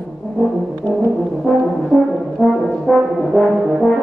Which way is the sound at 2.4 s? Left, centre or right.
Centre.